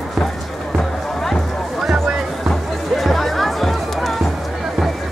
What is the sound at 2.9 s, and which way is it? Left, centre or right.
Music, centre.